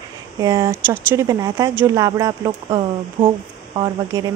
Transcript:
चचड़ी बनाया था, जो लाबड़ा आप लोग भोग और वगैरह।